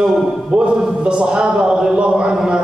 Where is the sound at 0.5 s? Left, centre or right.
Right.